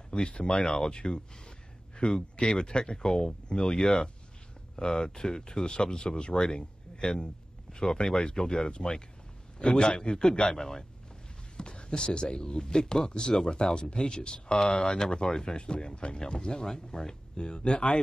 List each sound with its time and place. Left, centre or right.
0.1 s speech: left